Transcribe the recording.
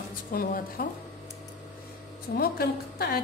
تكون واضحة. ثم كنقطع.